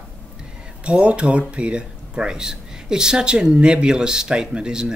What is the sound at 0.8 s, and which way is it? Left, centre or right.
Speech, right.